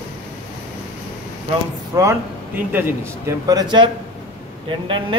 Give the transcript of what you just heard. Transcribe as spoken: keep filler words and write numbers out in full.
From front তিনটা জিনিস, temperature, tenderness.